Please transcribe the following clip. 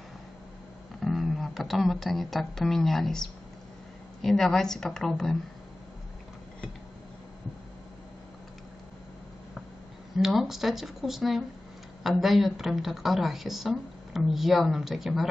А потом вот они так поменялись. И давайте попробуем. Но, кстати, вкусные. Отдает прям так арахисом, прям явным таким.